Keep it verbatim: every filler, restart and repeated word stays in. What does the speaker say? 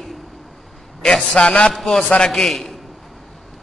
احسانات په سره کې.